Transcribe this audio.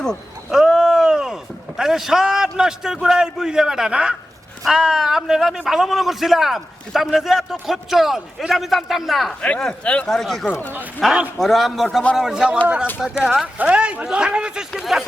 ও, তাহলে সব নষ্টের গোড়ায় বুঝলে বেটা না? আপনার আমি ভালো মনে করছিলাম, কিন্তু আপনি যে এত খচ্চর এটা আমি জানতাম না। কারে কি করো? ওরা আম ভর্তা বানাবার আমাদের রাস্তাতে। হ্যাঁ। এই, দাঁড়ানো।